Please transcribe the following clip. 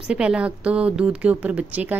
सबसे पहला हक तो दूध के ऊपर बच्चे का।